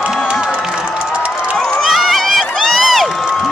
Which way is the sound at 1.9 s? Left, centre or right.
Centre.